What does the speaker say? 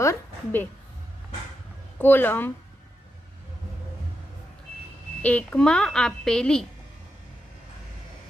2. Column એકમાં આપેલી.